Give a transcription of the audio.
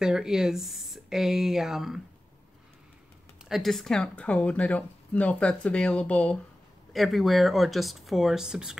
There is a discount code, and I don't know if that's available everywhere or just for